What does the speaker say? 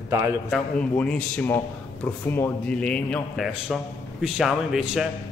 Dettaglio, un buonissimo profumo di legno adesso. Qui siamo invece.